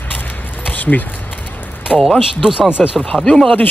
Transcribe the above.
سميتو. او غنشدو sunset في البحر اليوم غادي.